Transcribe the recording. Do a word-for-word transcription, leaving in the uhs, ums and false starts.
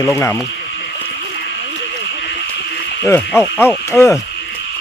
ลงน้ำมึง เออ เอาเอาเออ